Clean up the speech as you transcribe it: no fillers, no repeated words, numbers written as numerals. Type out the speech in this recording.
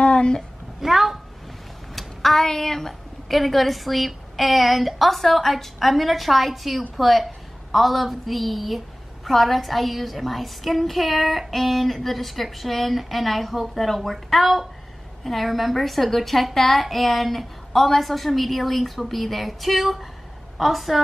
And now I am gonna go to sleep, and also I'm gonna try to put all of the products I use in my skincare in the description, and I hope that'll work out and I remember, so go check that, and all my social media links will be there too. Also,